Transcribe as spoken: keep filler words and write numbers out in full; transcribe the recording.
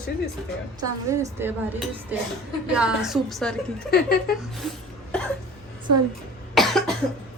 कशी दिसते? चांगली दिसते, भारी दिसते या सूप सारखी. चल.